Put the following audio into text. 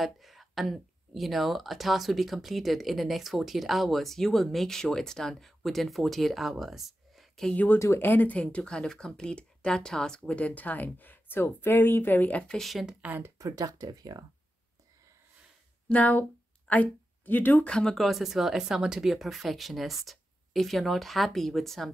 And a task would be completed in the next 48 hours, you will make sure it's done within 48 hours. Okay, you will do anything to kind of complete that task within time. So very, very efficient and productive here. Now, you do come across as well as someone to be a perfectionist. If you're not happy with something,